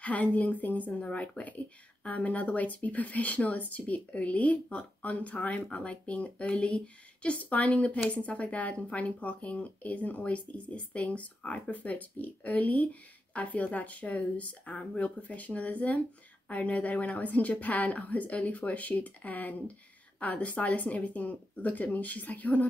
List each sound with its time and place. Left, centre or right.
0.0 s speech: left